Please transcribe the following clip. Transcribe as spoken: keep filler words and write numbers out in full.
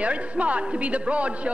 It's smart to be the broad shouldered.